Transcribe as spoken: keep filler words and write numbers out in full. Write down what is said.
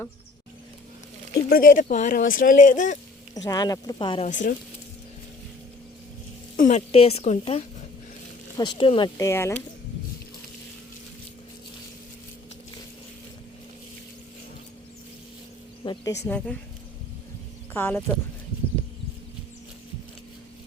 ఇప్పటికైతే పార అవసరం లేదు, రానప్పుడు పార అవసరం. మట్టి వేసుకుంటా. ఫస్ట్ మట్టి వేయాల. మట్టి వేసినాక కాళ్ళతో.